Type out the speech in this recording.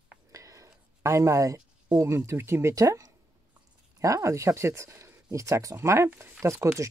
Einmal oben durch die Mitte. Ja, also ich habe es jetzt, ich zeige es nochmal, das kurze